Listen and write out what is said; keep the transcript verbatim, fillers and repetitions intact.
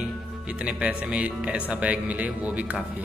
इतने पैसे में ऐसा बैग मिले वो भी काफ़ी है।